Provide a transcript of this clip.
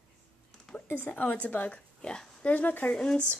What is that? Oh, it's a bug. Yeah. There's my curtains.